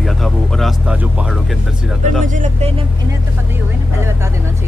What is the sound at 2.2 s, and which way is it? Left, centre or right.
Speech, right.